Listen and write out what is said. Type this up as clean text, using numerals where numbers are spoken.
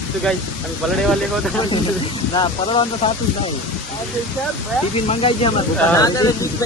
તો ગાઈસ, અમે પલળેવા લેવો તો. ના, પલળવાનું તો થતું જ નહીં. ટિફિન મંગાઈ છે અમે.